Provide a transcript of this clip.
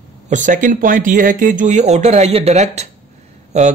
और second point ये है कि जो ये ऑर्डर है ये डायरेक्ट